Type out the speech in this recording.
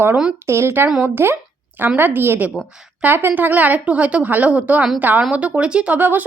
গরম তেলটার মধ্যে আমরা দিয়ে দেব। ফ্রাই প্যান থাকলে আরেকটু হয়তো ভালো হতো, আমি তাওয়ার মধ্যে করেছি, তবে অবশ্য।